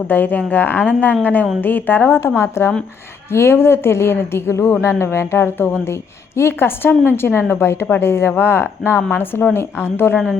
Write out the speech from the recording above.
ధైర్యంగా ఆనందంగానే ఉంది. తర్వాత మాత్రం ఏదో తెలియని దిగులు నన్ను వెంటాడుతూ ఉంది. ఈ కష్టం నుంచి నన్ను బయటపడేవా? నా మనసులోని ఆందోళన.